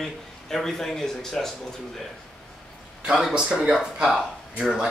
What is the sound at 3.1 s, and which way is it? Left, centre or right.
Speech, centre.